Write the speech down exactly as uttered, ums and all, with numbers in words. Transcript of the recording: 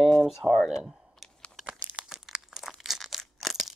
James Harden.